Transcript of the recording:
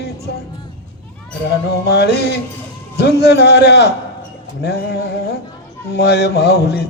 रानोमाळी झुंजणाऱ्या कुण्या माय माऊली.